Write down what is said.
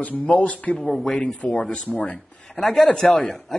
Most people were waiting for this morning. And I got to tell you,